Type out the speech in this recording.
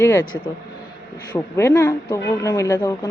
গেছে তো, শুকবে না, তবুও ওগুলো মেলে থাকো।